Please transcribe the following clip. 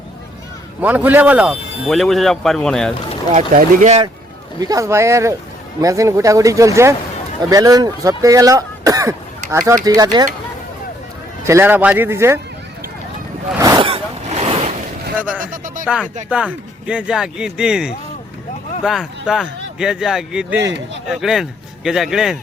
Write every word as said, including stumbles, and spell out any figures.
মন খুলে বলো। বলে বুঝে যা পারবো না আর। আচ্ছা, এদিকে বিকাশ ভাইয়ের মেশিন গুটাগুটি চলছে, বেলুন সবকে গেল। আচ্ছা ঠিক আছে, ছেলেরা বাজিয়ে দিছে। তা তা গেজা গিদিন তা তা গেজা গিদিন গ্রেন গেজা গ্রেন।